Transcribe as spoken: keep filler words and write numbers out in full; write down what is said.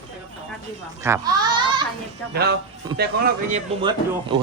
ครับ ครับ เดี๋ยวแต่ของเราก็เย็บบ่หมดอยู่